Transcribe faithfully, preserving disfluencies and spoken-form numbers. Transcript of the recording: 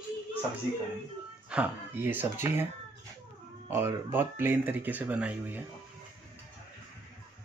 सब्जी का है। हाँ, ये सब्जी है और बहुत प्लेन तरीके से बनाई हुई है।